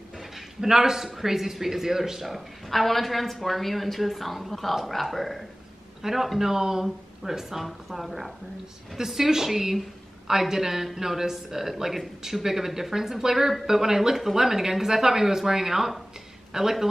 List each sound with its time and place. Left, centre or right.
0.6 s speech: centre
2.7 s a woman's voice: centre
6.0 s a man's voice: centre